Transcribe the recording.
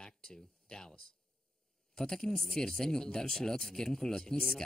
Po takim stwierdzeniu dalszy lot w kierunku lotniska.